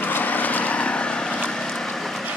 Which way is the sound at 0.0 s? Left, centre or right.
Left.